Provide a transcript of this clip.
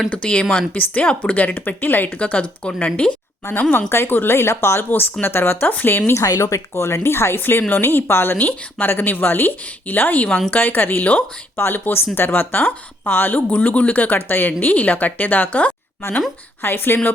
అంటుతూ ఏమో అనిపిస్తే అప్పుడు గరిటె పెట్టి లైట్గా కదుపుకోండి. మనం వంకాయ కూరలో ఇలా పాలు పోసుకున్న తర్వాత ఫ్లేమ్ని హైలో పెట్టుకోవాలండి. హై ఫ్లేమ్లోనే ఈ పాలని మరగనివ్వాలి. ఇలా ఈ వంకాయ కర్రీలో పాలు పోసిన తర్వాత పాలు గుళ్ళు గుళ్ళుగా కడతాయండి. ఇలా కట్టేదాకా మనం హై ఫ్లేమ్లో.